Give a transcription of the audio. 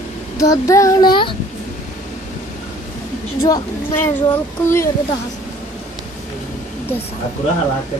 Dodde óile জল খুলিয়েরে দেহা।